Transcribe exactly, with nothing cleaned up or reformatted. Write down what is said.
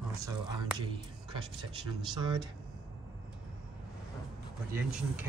Also R and G crash protection on the side. Got the engine.